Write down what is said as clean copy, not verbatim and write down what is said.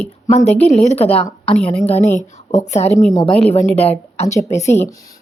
మన దగ్గర లేదు కదా అని అనగానే, ఒకసారి మీ మొబైల్ ఇవ్వండి డాడ్ అని చెప్పేసి.